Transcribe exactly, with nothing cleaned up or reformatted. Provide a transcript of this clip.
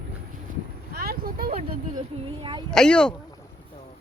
আর কত বড় দূর তুমি? আইও।